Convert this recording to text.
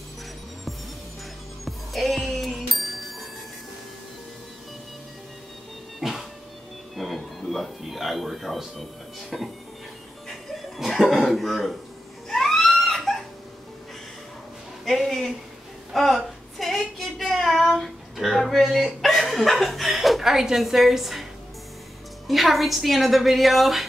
Hey. Lucky I work out so much. Bro. Hey. Oh, take it down. Girl. I really. All right, Gensers. You have reached the end of the video.